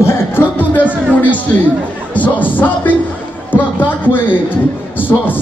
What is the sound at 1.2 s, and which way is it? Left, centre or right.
Speech, left.